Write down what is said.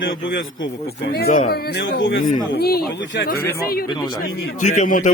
Не обов'язково показувати. Да. Не обов'язково. Ні. Получається, Це юридична Ні, ні. Тільки можете.